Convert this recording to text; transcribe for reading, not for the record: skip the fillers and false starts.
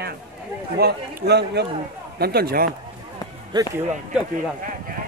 有啊有啊有南断桥，彼桥啦，吊桥啦。